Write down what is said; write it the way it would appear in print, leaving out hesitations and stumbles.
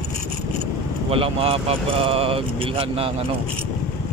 Walang mapapagbilhan ng ano.